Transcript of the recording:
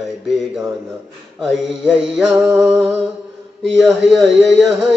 बेगाना। अय्या यह।